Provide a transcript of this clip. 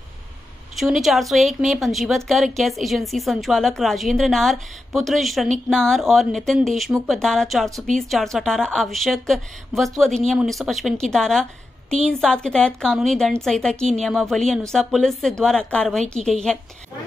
0401 में पंजीबद्ध कर गैस एजेंसी संचालक राजेंद्र नार, पुत्र श्रनिक नार और नितिन देशमुख पर धारा 420, 418 आवश्यक वस्तु अधिनियम 1955 की धारा 3(7) के तहत कानूनी दंड संहिता की नियमावली अनुसार पुलिस द्वारा कार्रवाई की गई है।